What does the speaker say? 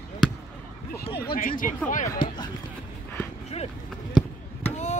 Hey, team fire, bro. Shoot it.